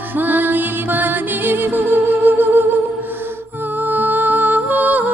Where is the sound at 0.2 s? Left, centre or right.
Right.